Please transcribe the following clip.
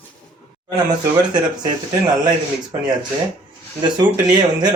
இப்போ நம்ம sugar syrup சேர்த்துட்டு நல்லா இது மிக்ஸ் பண்ணியாச்சு. இந்த சூட்டுலேயே வந்து.